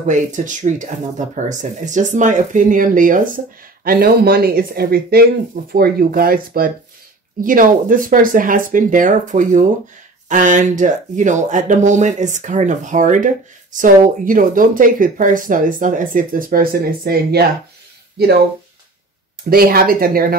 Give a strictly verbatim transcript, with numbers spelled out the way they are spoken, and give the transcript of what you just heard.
Way to treat another person. It's just my opinion, Leos. I know money is everything for you guys, but you know, this person has been there for you. And, uh, you know, at the moment it's kind of hard. So, you know, don't take it personal. It's not as if this person is saying, yeah, you know, they have it and they're not.